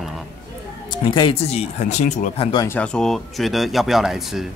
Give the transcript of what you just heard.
你可以自己很清楚的判断一下，说觉得要不要来吃。